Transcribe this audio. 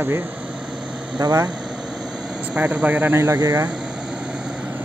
भी दवा स्पाइडर वगैरह नहीं लगेगा।